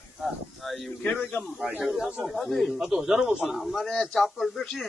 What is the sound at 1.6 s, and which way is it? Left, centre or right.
Speech, centre.